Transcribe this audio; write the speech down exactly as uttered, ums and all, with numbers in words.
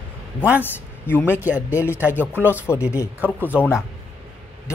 Once you make your daily target, close for the day. Kar ku zauna.